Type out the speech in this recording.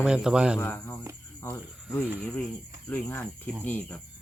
แม่นแต่ว่า ว่าเฮาลุยงานทริปนี้แบบ